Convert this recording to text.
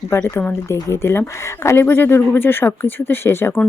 একবারে তোমাদের দেখিয়ে দিলাম। কালী পুজো, দুর্গা পুজো সব কিছু তো শেষ, এখন।